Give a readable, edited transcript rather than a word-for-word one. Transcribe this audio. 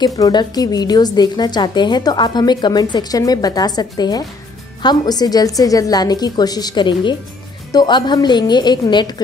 के प्रोडक्ट की वीडियोस देखना चाहते हैं तो आप हमें कमेंट सेक्शन में बता सकते हैं, हम उसे जल्द से जल्द लाने की कोशिश करेंगे। तो अब हम लेंगे एक नेट।